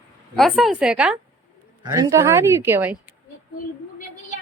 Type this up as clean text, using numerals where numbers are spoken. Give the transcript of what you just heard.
અસલ છે કા? એમ તો હારી કહેવાય.